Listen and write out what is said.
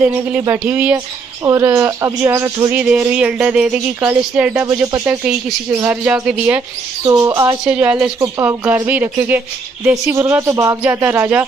देने के लिए बैठी हुई है और अब जो है ना थोड़ी देर हुई अंडा दे देगी। कल इसने अंडा मुझे पता है कहीं किसी के घर जाके दिया है, तो आज से जो है इसको अब घर में ही रखेंगे। देसी मुर्गा तो भाग जाता है राजा।